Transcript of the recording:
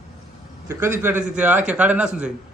ते कधी पेटायचे ते आख्या काड्या नसून जाईल.